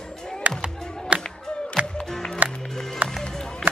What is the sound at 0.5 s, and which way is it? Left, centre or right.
Music, right.